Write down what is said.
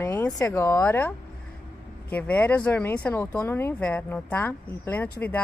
Dormência agora, Quevérias dormência no outono e no inverno, tá? Em plena atividade.